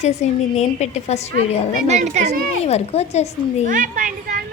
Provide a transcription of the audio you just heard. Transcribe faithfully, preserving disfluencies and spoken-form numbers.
చేసేయండి. నేను పెట్టే ఫస్ట్ వీడియో నోటిఫికేషన్ మీ వరకు వచ్చేస్తుంది.